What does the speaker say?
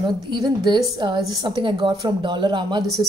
Even this is something I got from Dollarama. This is